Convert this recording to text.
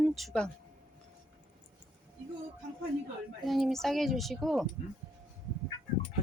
주방. 이거 강판 이거 얼마야? 사장님이 싸게 해주시고.